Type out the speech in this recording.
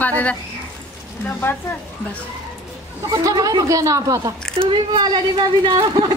پا دے دا۔ بس۔ بس۔ توں کتھے پائے بگے نا پاتا۔ توں وی پوا لینی، میں وی نال۔